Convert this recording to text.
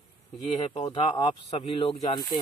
ये है पौधा, आप सभी लोग जानते।